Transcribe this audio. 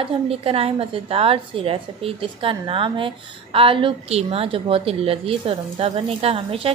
आज हम लेकर आए मज़ेदार सी रेसिपी जिसका नाम है आलू कीमा, जो बहुत ही लजीज और उम्दा बनेगा। हमेशा।